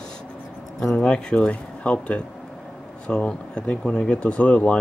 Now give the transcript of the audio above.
And it actually helped it. So I think when I get those other lines